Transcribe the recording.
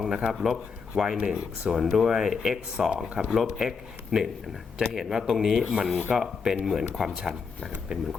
นะครับลบ y 1ส่วนด้วย x 2ครับลบ x 1นะจะเห็นว่าตรงนี้มันก็เป็นเหมือนความชันนะครับเป็นเหมือน